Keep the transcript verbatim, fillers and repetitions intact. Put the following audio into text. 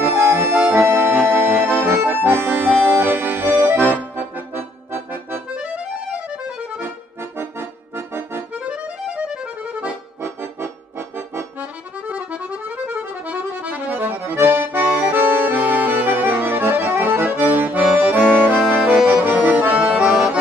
(no speech)